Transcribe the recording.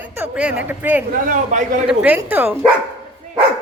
তো প্লেন, একটা প্লেন, একটা প্লেন তো।